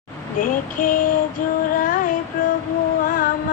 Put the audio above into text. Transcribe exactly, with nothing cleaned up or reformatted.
দেখে জুড়ায় প্রভু।